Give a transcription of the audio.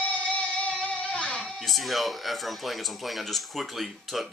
You see how after I'm playing, as I'm playing, I just quickly tuck